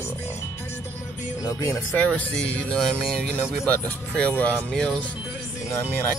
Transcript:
You know, being a Pharisee, you know what I mean? You know, we about to pray over our meals. You know what I mean? I